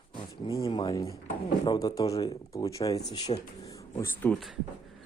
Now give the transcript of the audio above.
От, мінімальні. Ну, правда, теж виходить ще ось тут.